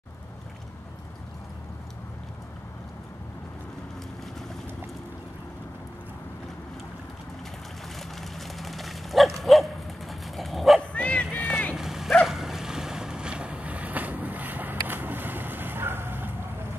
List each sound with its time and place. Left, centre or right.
8.2 s dog: centre
10.8 s bow-wow: centre
11.2 s music: centre
11.7 s dog: centre
12.1 s boat: centre; by 16.3 s right